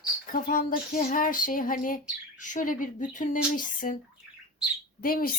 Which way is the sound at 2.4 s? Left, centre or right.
Left.